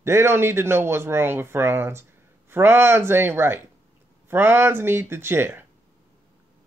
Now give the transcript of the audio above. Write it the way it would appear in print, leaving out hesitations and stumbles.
They don't need to know what's wrong with Franz. Franz ain't right. Franz need the chair.